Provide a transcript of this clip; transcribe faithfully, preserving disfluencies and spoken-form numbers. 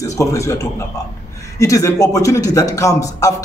Conference we are talking about. It is an opportunity that comes after.